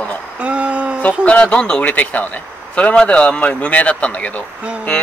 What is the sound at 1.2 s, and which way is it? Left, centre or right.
Speech, centre.